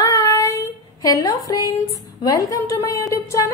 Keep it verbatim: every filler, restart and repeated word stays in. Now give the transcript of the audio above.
Hi hello friends, welcome to my YouTube channel.